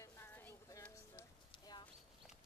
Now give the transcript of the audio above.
Maar nog het ergste. Ja.